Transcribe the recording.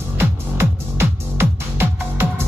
(no speech)